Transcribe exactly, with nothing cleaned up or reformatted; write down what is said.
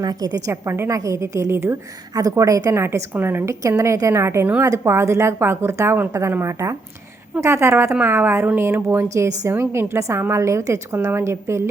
నాకైతే చెప్పండి, నాకైతే తెలీదు. అది కూడా అయితే నాటేసుకున్నానండి. కిందనైతే నాటాను, అది పాదులాగా పాకురుతూ ఉంటుంది అనమాట. ఇంకా తర్వాత మా వారు నేను భోజనం చేసాము. ఇంక ఇంట్లో సామాన్లు లేవు, తెచ్చుకుందామని చెప్పి వెళ్ళి.